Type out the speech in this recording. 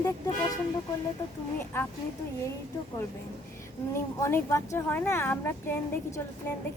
দেখতে পছন্দ করলে তো আপনি তো এই তো করবেন। মানে অনেক বাচ্চা হয় না, আমরা প্লেন দেখি, চলো প্লেন দেখি।